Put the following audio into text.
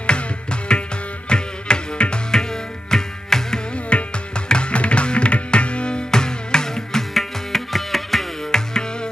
(no speech)